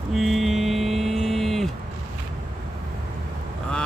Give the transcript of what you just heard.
Wih.